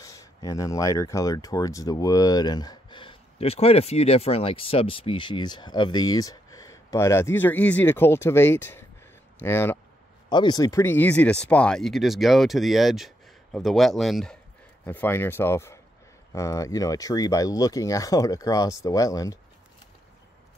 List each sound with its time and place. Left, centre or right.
0.0 s speech: centre